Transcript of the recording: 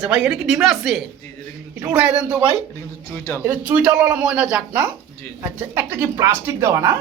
ভাই এটা কি ডিমে আছে? জি, এটা কিন্তু এটা উঠাই দেন তো ভাই। এটা কিন্তু চুইটাল। এটা চুইটালওয়ালা ময়না যাক না? জি। আচ্ছা, একটা কি প্লাস্টিক দেওয়া না?